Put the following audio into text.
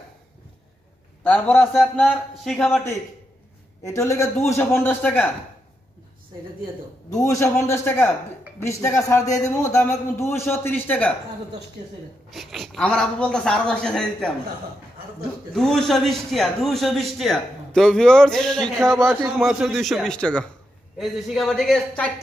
তারপর আছে আপনার শিখা বাটিক, এটা হলো 250 টাকা। 250 টাকা, 20 টাকা ছাড় দিয়ে দেবো, দাম এখন 230 টাকা। আমার আপু বলতেছে আরো 10 টাকা ছেড়ে দিতাম। 220 টাকা, 220 টাকা। তো ভিউয়ার্স, শিখা বাটিক মাত্র 220 টাকা। এই যে শিখা বাটিকে চারটা।